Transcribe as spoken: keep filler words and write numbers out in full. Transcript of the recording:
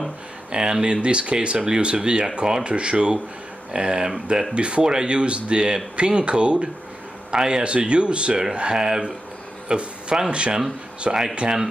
And in this case I will use a VIA card to show um, that before I use the PIN code, I as a user have a function so I can.